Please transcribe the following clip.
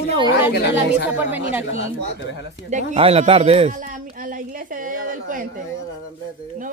La misa por venir aquí. De aquí. Ah, en la tarde es. A la iglesia de allá del puente. No.